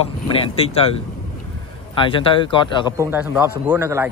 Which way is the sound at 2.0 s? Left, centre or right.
Centre.